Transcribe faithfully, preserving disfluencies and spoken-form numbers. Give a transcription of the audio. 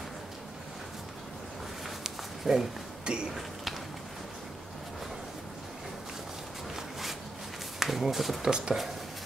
Venttiin. Ei muuta kuin tosta.